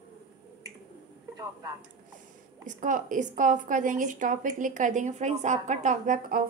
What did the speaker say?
इसको ऑफ कर देंगे, स्टॉप पे क्लिक कर देंगे। फ्रेंड्स आपका talk back of.